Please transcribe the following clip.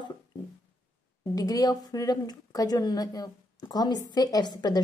Degree of freedom का जो को हम इससे एफ से प्रदर्शित।